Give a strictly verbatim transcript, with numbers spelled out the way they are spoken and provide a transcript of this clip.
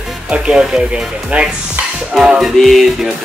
Oke oke oke oke. Next. Ya, Um, jadi dia.